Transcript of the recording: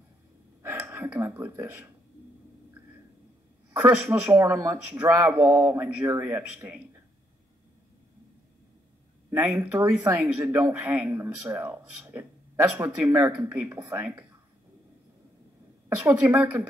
How can I put this? Christmas ornaments, drywall, and Jerry Epstein. Name three things that don't hang themselves. That's what the American people think. That's what the American